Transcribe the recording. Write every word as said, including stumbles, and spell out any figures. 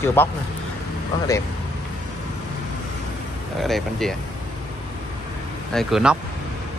Chưa bóc nè, rất là đẹp, rất là đẹp anh chị ạ. Đây cửa nóc.